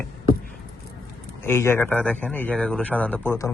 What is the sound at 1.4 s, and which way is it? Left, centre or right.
A man's voice, centre.